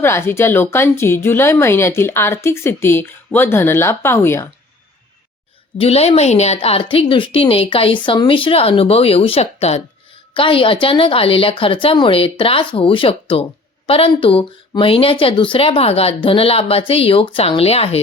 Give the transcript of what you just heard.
राशीच्या लोकांची जुलै महिन्यातील आर्थिक स्थिती व धनलाभ पाहूया. जुलै महिन्यात आर्थिक दृष्टीने काही संमिश्र अनुभव येऊ शकतात. काही अचानक आलेल्या खर्चामुळे त्रास होऊ शकतो, परंतु महिन्याच्या दुसऱ्या भागात धनलाभाचे योग चांगले आहेत.